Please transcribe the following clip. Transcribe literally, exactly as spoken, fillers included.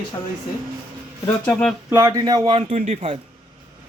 সাজাইছে। এটা হচ্ছে আপনার Platina one twenty five.